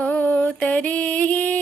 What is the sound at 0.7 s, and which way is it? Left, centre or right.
Music, left.